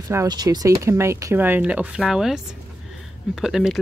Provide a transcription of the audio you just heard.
Flowers tube, so you can make your own little flowers and put the middle.